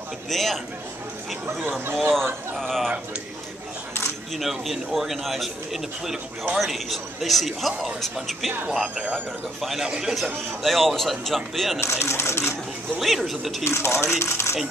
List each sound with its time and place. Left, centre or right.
0.3 s a man's voice: centre
2.0 s a man's voice: centre
4.4 s a man's voice: centre
8.5 s speech: centre
9.6 s a man's voice: centre
9.8 s speech: centre
10.6 s a man's voice: centre
11.8 s speech: left
13.0 s a man's voice: centre
13.7 s speech: left